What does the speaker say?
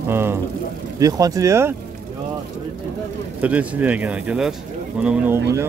Ha. Dehqonchilik, ha? Yo'q, tirikchilik ekan akalar. Mana buni 10 million.